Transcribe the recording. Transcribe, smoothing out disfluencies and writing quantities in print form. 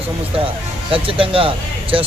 సంస్థ ఖచ్చితంగా చేస్తుంది.